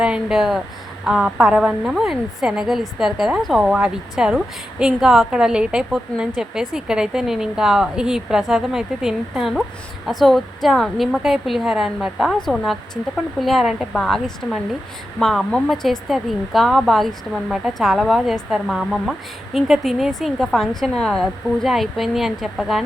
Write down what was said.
And పరవన్నము and శనగలు ఇస్తారు కదా, సో అది ఇచ్చారు. ఇంకా అక్కడ లేట్ అయిపోతుందని చెప్పేసి ఇక్కడైతే నేను ఇంకా ఈ ప్రసాదం అయితే తింటున్నాను. సో నిమ్మకాయ పులిహోర అనమాట. సో నాకు చింతపండు పులిహోర అంటే బాగా ఇష్టం అండి. మా అమ్మమ్మ చేస్తే అది ఇంకా బాగా ఇష్టం అనమాట. చాలా బాగా చేస్తారు మా అమ్మమ్మ. ఇంకా తినేసి ఇంకా ఫంక్షన్ పూజ అయిపోయింది అని చెప్పగానే.